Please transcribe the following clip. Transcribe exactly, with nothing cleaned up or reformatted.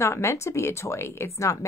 Not meant to be a toy. It's not meant.